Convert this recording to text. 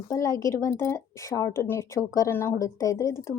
Simple ಆಗಿರುವಂಥ short ಚೋಕರನ್ನು ಹುಡುಕ್ತಾ ಇದ್ದರೆ ಇದು ತುಂಬ.